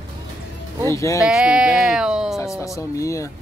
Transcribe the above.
O Ei, gente, Bel. Tudo bem? Satisfação minha.